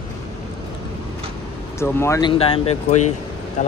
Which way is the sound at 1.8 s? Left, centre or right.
Centre.